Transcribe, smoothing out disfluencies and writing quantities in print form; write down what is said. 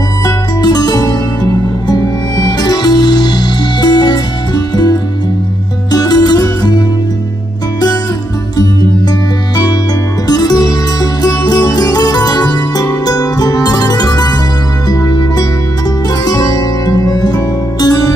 (no speech)